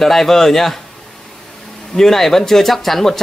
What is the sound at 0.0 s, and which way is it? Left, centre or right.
Speech, centre.